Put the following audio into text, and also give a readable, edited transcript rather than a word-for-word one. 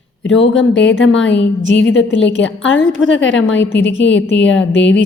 രോഗം ഭേദമായി ജീവിതത്തിലേക്ക് അത്ഭുതകരമായി തിരികെ എത്തിയ ദേവി.